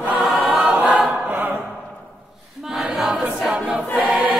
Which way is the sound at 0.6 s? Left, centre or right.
Centre.